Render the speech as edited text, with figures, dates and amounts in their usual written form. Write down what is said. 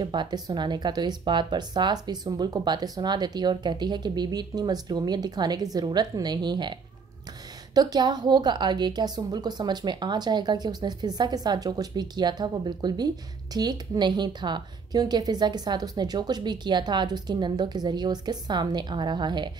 बातें सुनाने का। तो इस बात पर सास भी सुंबुल को बातें सुना देती है और कहती है कि बीबी इतनी मज़लूमियत दिखाने की ज़रूरत नहीं है। तो क्या होगा आगे? क्या सुंबुल को समझ में आ जाएगा कि उसने फ़िज़ा के साथ जो कुछ भी किया था वो बिल्कुल भी ठीक नहीं था, क्योंकि फ़िज़ा के साथ उसने जो कुछ भी किया था आज उसकी नंदों के ज़रिए उसके सामने आ रहा है।